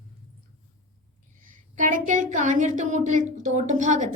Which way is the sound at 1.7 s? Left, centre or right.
Right.